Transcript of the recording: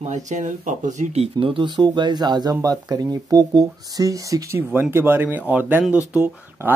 My channel Papaji Techno. तो सो guys आज हम बात करेंगे पोको C61 के बारे में। और then दोस्तों आज